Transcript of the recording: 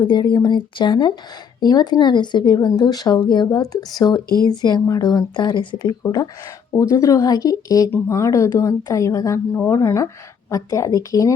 ಅಡುಗೆ ಮನೆ ಚಾನಲ್. ಇವತ್ತಿನ ರೆಸಿಪಿ ಬಂದು ಶಾವಿಗೆ ಬಾತ್. ಸೊ ಈಸಿಯಾಗಿ ಮಾಡುವಂಥ ರೆಸಿಪಿ ಕೂಡ, ಉದುದ್ರು ಹಾಗೆ ಹೇಗೆ ಮಾಡೋದು ಅಂತ ಇವಾಗ ನೋಡೋಣ. ಮತ್ತು ಅದಕ್ಕೆ ಏನೇನು.